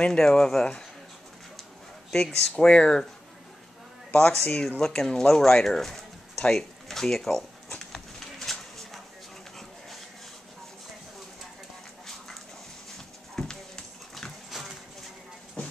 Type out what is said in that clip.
Window of a big square boxy looking lowrider type vehicle.